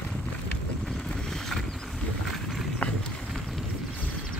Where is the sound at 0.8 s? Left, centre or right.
Centre.